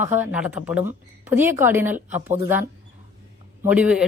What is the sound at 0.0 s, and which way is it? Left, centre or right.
A woman's voice, centre.